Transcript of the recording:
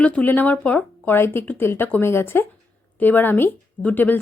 তুলে নেওয়ার পর কড়াইতে একটু তেলটা কমে গেছে, তো এবার আমি 2 টেবিল